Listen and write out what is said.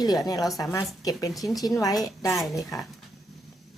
เหลือเนี่ยเราสามารถเก็บเป็นชิ้นๆไว้ได้เลยค่ะ